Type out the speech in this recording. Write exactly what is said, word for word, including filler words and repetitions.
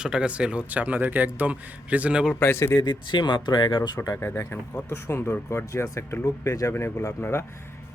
টাকা সেল হচ্ছে, আপনাদেরকে একদম রিজনেবল প্রাইসে দিয়ে দিচ্ছি মাত্র এগারোশো টাকায়। দেখেন কত সুন্দর গর্জিয়াস একটা লুক পেয়ে যাবেন এগুলো আপনারা।